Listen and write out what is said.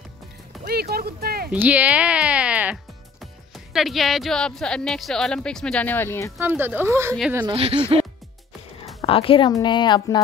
एक और कुत्ता है। ये लड़कियां हैं जो अब नेक्स्ट ओलंपिक्स में जाने वाली हैं। हम दोनों। ये दोनों। आखिर हमने अपना।